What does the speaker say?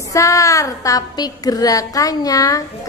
Besar, tapi gerakannya.